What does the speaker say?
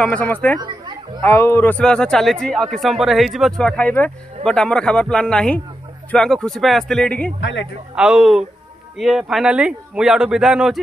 ଆମେ ସମସ୍ତେ ଆଉ ରୋଷେଇବାସ ଚାଲିଛି, ଆଉ କିଛି ସମୟ ପରେ ହେଇଯିବ, ଛୁଆ ଖାଇବେ। ବଟ୍ ଆମର ଖାଇବାର ପ୍ଲାନ୍ ନାହିଁ, ଛୁଆଙ୍କ ଖୁସି ପାଇଁ ଆସିଥିଲି ଏଇଠିକି। ଆଉ ଇଏ ଫାଇନାଲି ମୁଁ ଇଆଡ଼ୁ ବିଦାୟ ନେଉଛି।